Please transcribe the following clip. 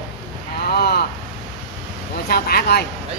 Đó. Rồi sao tả coi.